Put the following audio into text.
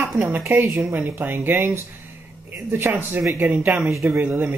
Happen on occasion when you're playing games. The chances of it getting damaged are really limited.